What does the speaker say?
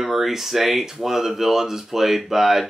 Marie Saint. One of the villains is played by